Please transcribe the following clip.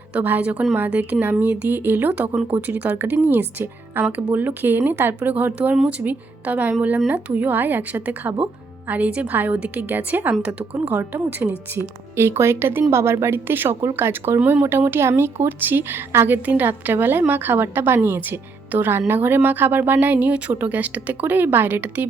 তো ভাই যখন মাদেরকে নামিয়ে দিয়ে এলো তখন কচুরি তরকারি নিয়ে এসছে। আমাকে বললো খেয়ে নে, তারপরে ঘর দুয়ার মুছবি। তবে আমি বললাম না, তুইও আয়, একসাথে খাবো। আর এই যে ভাই ওদিকে গেছে, আমি ততক্ষণ ঘরটা মুছে নিচ্ছি। এই কয়েকটা দিন বাবার বাড়িতে সকল কাজকর্মই মোটামুটি আমি করছি। আগের দিন রাত্রেবেলায় মা খাবারটা বানিয়েছে, তো রান্নাঘরে মা খাবার বানায়নি, ওই ছোটো গ্যাসটাতে করে এই বাইরেটাতেই।